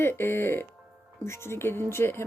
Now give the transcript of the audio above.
Müşteri gelince.